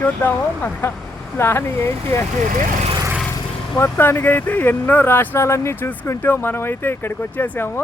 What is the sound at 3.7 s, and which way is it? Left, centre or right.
Speech, left.